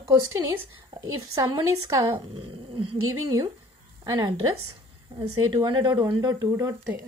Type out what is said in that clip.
Question is, if someone is giving you an address, say 200.1.2.